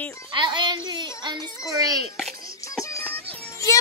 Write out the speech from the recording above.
At Landry_8.